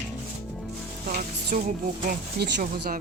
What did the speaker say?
Так, з цього боку нічого зайвого.